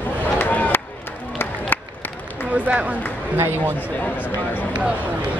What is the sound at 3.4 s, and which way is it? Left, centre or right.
Speech, right.